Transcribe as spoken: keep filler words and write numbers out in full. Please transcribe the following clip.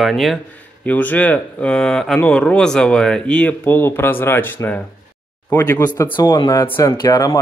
И уже э, оно розовое и полупрозрачное. По дегустационной оценке аромат.